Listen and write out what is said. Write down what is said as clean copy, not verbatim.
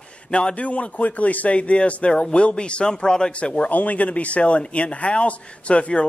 Now, I do want to quickly say this. There will be some products that we're only going to be selling in-house. So if you're